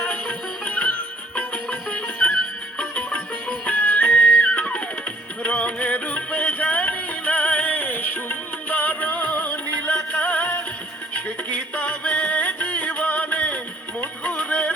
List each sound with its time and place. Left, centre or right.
0.0 s music: left